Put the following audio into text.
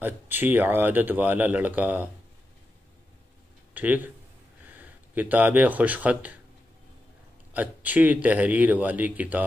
अच्छी आदत वाला लड़का। ठीक। किताब खुशखत, अच्छी तहरीर वाली किताब।